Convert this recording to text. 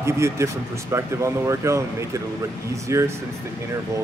Give you a different perspective on the workout and make it a little bit easier since the interval.